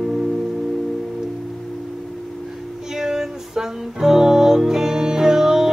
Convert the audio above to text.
ยืนสั่งโตเกียว